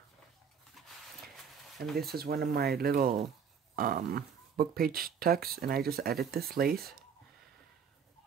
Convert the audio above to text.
And this is one of my little book page tucks, and I just added this lace.